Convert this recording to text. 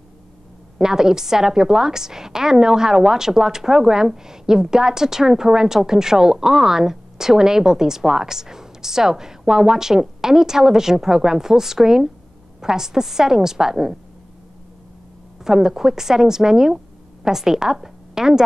Now that you've set up your blocks and know how to watch a blocked program, you've got to turn parental control on to enable these blocks. So, while watching any television program full screen, press the Settings button. From the Quick Settings menu, press the up and down.